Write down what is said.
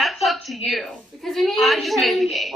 That's up to you. Because we need I just made the game.